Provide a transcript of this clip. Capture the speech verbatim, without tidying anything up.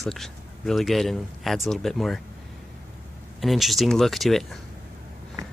Looks really good and adds a little bit more an interesting look to it.